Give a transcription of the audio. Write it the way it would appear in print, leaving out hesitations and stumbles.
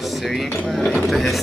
Se bien cuadraditos.